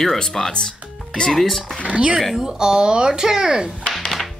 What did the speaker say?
Zero spots. You see these? You are turn.